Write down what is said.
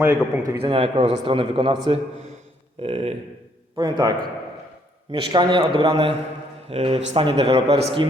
Mojego punktu widzenia, jako ze strony wykonawcy, powiem tak. Mieszkanie odebrane w stanie deweloperskim.